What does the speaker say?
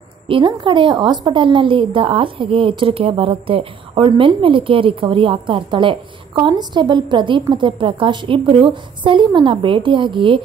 ಇನ್ನೊಂದು ಕಡೆ ಹಾಸ್ಪಿಟಲ್ನಲ್ಲಿ ಇದ್ದ ಆಲಿಯಾಗೆ ಎಚ್ಚರಿಕೆ ಬರುತ್ತೆ. ಅವಳು ಮೇಲ್ಮೇಲಕ್ಕೆ ರಿಕವರಿ ಆಗ್ತಾ ಇರ್ತಾಳೆ. ಕಾನ್ಸ್ಟೇಬಲ್ ಪ್ರದೀಪ್ ಮತ್ತು ಪ್ರಕಾಶ್ ಇಬ್ಬರು ಸಲೀಮನ್ನ ಭೇಟಿಯಾಗಿ.